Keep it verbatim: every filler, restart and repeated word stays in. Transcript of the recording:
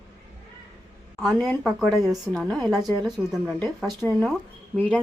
Onion pakoda చేస్తున్నాను. ఎలా చేయాలో చూద్దాం రండి. ఫస్ట్ నేను మీడియం.